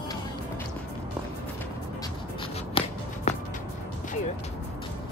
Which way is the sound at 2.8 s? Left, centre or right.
Centre.